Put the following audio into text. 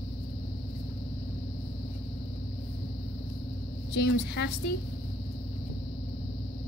James Hasty.